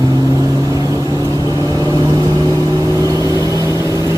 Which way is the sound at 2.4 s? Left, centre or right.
Centre.